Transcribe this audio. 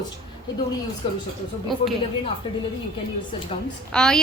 हे दोन्ही यूज करू शकतो. So before delivery and after delivery you can use such gowns.